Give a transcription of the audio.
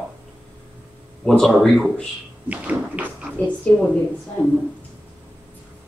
What's our recourse? It still would be the same.